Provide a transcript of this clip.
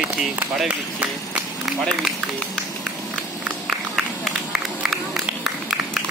வீச்சு, படை வீச்சு, படை வீச்சு.